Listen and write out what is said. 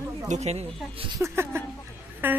દુખે નહીં.